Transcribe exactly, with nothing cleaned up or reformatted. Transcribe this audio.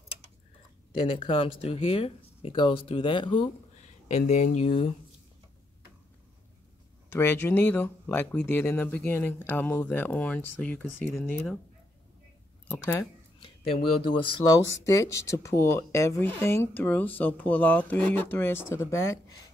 Then it comes through here, it goes through that hoop, and then you thread your needle like we did in the beginning. I'll move that orange so you can see the needle. Okay. Then we'll do a slow stitch to pull everything through. So pull all three of your threads to the back.